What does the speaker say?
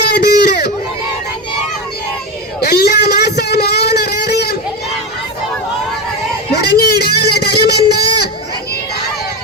തീരൂ. എല്ലാ മാസവും ഓണറേറിയം മുടങ്ങിയിടാതെ തരുമെന്ന്.